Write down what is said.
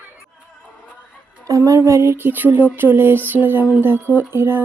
আমার বাড়ির কিছু লোক চলে এসেছিলো, যেমন দেখো এরা।